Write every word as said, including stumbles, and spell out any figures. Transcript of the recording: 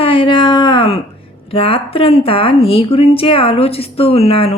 సాయిరామ్. రాత్రంతా నీ గురించే ఆలోచిస్తూ ఉన్నాను.